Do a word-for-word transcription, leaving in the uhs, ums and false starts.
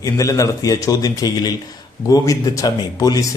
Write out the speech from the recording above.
ഇന്നലെ നടത്തിയ ചോദ്യം ചെയ്യലിൽ ഗോവിന്ദസ്വാമി പോലീസിന്.